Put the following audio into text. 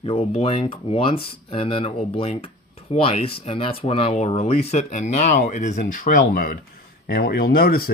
It will blink once, and then it will blink twice, and that's when I will release it, and now it is in trail mode. And what you'll notice